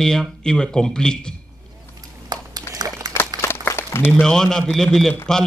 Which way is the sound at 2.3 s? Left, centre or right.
Right.